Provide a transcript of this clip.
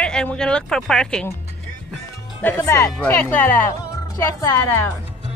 And we're going to look for parking. Look at that. Check that out. Check that out.